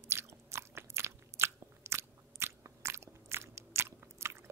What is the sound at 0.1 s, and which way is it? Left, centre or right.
Biting, right.